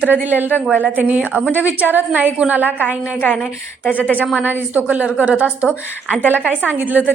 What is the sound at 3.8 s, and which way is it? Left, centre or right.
Speech, left.